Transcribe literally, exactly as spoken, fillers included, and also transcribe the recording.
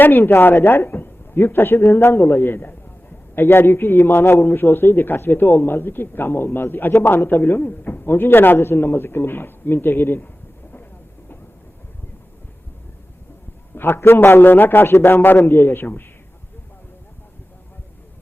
İntihar eder? Yük taşıdığından dolayı eder. Eğer yükü imana vurmuş olsaydı kasveti olmazdı ki, gam olmazdı. Acaba anlatabiliyor muyum? Onun için cenazesinin namazı kılınmaz. Müntehirin. Hakkın varlığına karşı ben varım diye yaşamış.